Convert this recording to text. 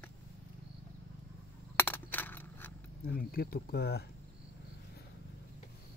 Mình tiếp tục.